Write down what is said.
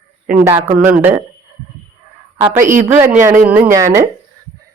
ഉണ്ടാക്കുന്നുണ്ട്. അപ്പം ഇത് തന്നെയാണ് ഇന്ന് ഞാൻ.